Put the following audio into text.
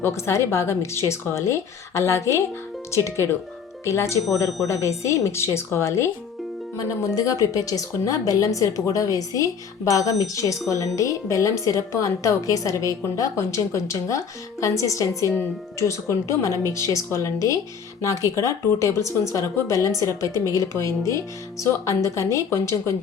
ఒకసారి బాగా మిక్స్ చేసుకోవాలి. అలాగే చిటికెడు ఇలాచీ పౌడర్ కూడా వేసి మిక్స్ చేసుకోవాలి. మనం ముందుగా ప్రిపేర్ చేసుకున్న బెల్లం సిరప్ కూడా వేసి బాగా మిక్స్ చేసుకోవాలండి. బెల్లం సిరప్ అంతా ఒకేసారి వేయకుండా కొంచెం కొంచెంగా కన్సిస్టెన్సీని చూసుకుంటూ మనం మిక్స్ చేసుకోవాలండి. నాకు ఇక్కడ 2 టేబుల్ స్పూన్స్ వరకు బెల్లం సిరప్ అయితే మిగిలిపోయింది. సో అందుకని కొంచెం కొంచెం.